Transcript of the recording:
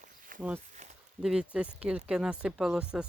Ось, дивіться, скільки насипалося.